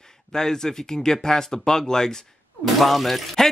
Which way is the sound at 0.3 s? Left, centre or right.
Centre.